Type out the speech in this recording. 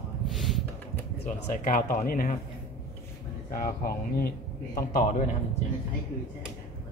ส่วนใส่กาวต่อนี่นะครับ กาวของนี่ต้องต่อด้วยนะครับจริงๆ ใช้คือใช้